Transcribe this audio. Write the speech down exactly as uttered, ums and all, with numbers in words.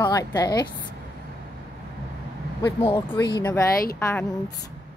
Like this, with more greenery and